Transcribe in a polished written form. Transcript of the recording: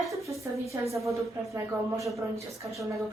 Każdy przedstawiciel zawodu prawnego może bronić oskarżonego.